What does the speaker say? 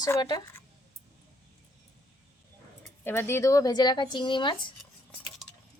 বাটা। এবার দিয়ে দেবো ভেজে রাখা চিংড়ি মাছ।